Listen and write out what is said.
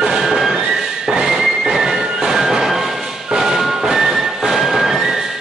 (no speech)